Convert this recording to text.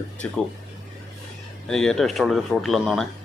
ചിക്കു എനിക്ക് ഏറ്റവും ഇഷ്ടമുള്ളൊരു ഫ്രൂട്ടിലൊന്നാണ്.